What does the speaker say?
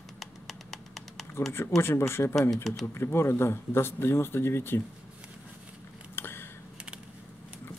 Короче, очень большая память у этого прибора, да, до 99.